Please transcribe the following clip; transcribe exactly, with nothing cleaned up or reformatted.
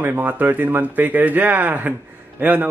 May mga thirteen month pay kayo dyan. Ayun,